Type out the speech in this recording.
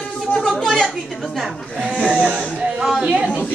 Курва, в туалет вийти без нього. Є.